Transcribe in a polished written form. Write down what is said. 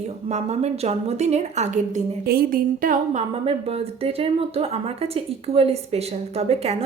মামামের জন্মদিনের আগের দিনের। এই দিনটাও মামামের বার্থডের মতো আমার কাছে ইকুয়ালি স্পেশাল। তবে কেন?